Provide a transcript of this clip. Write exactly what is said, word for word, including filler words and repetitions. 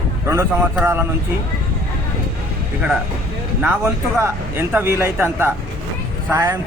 రెండు సంవత్సరాల నుంచి ఇక్కడ నా వంతుగా ఎంత వీలైతే అంత సహాయం.